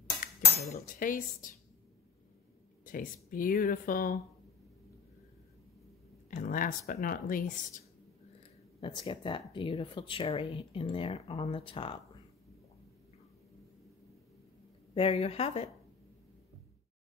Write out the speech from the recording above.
Give it a little taste. Tastes beautiful. And last but not least, let's get that beautiful cherry in there on the top. There you have it.